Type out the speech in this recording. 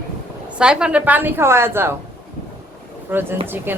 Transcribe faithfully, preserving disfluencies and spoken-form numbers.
সাইফানরে পানি খাওয়ায় যাও। Frozen chicken.